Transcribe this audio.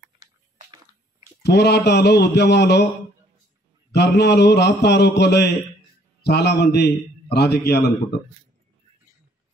పోరాటాలు, ఉద్యమాలు, ధర్నాలు, రాస్తారోకోలే చాలామంది రాజకీయాలు అనుకుంటారు.